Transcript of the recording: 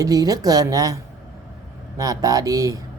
ดีเหลือเกินนะ หน้าตาดี